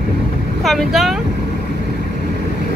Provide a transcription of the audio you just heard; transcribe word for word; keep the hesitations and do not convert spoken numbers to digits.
Coming down.